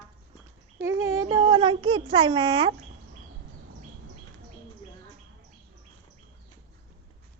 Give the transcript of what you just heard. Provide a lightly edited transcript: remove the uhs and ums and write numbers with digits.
พี่พีดูน้องกิดใส่แมส